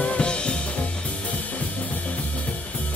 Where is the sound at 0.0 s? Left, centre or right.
Centre.